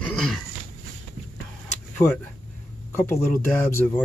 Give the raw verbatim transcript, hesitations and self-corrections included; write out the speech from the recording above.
Put a couple little dabs of